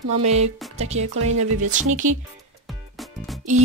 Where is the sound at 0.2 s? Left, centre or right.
Centre.